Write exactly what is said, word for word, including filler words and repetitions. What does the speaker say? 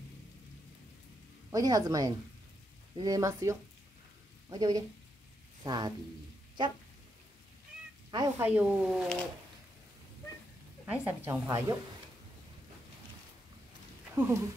おいで、はずまえに。入れますよ。おいでおいで。サビちゃん。はい、おはよう。はい、サビちゃんおはよう。